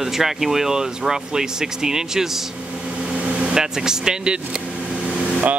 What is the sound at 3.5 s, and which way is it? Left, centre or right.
Speech, centre.